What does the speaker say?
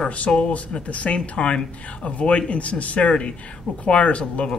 Our souls and at the same time avoid insincerity requires a love of